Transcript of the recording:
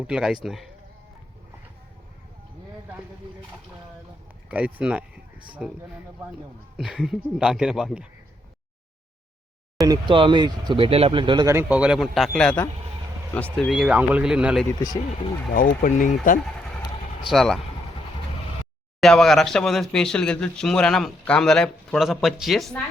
कुठलं काहीच नाही, काहीच नाही. डांगे बांग्या. निघतो आम्ही. तो भेटलेला आपल्या डोलं गाडी पगोल्या पण टाकल्या आता मस्त वेगळे. आंघोळ केली, नल आहे तशी. भाऊ पण निघतात. चला, त्या बघा, रक्षाबंधन स्पेशल गेलं चिमोर ना काम झालाय थोडासा 25.